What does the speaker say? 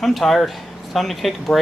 I'm tired. It's time to take a break.